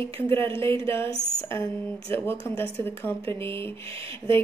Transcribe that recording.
Congratulated us and welcomed us to the company. They